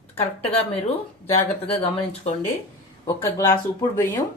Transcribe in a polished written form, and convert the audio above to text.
కరెక్ట్గా మీరు జాగ్రత్తగా గమనించుకోండి. ఒక గ్లాసు ఉప్పుడు బియ్యం.